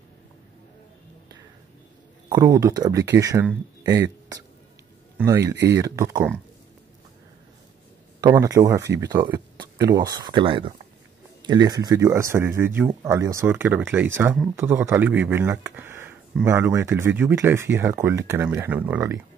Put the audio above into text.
crew.application@nileair.com. طبعا هتلاقوها في بطاقة الوصف كالعادة اللي هي في الفيديو، أسفل الفيديو على اليسار كده بتلاقي سهم تضغط عليه بيبين لك معلومات الفيديو، بتلاقي فيها كل الكلام اللي إحنا بنقول عليه.